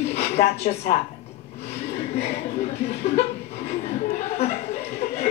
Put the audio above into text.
That just happened.